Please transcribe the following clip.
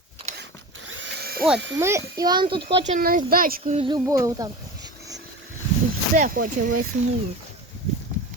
От, ми, Іван тут хоче наждачкою любою там. Тут все хоче, весь вулик.